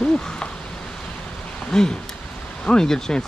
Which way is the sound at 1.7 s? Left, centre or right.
Centre.